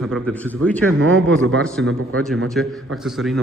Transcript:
Naprawdę przyzwoicie, no bo zobaczcie, na pokładzie macie akcesoryjną